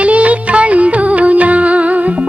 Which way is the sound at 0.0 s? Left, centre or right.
Right.